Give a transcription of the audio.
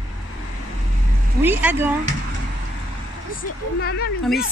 Oui, Adam. Maman, le Non, mais.